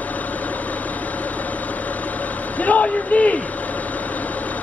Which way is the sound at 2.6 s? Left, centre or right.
Left.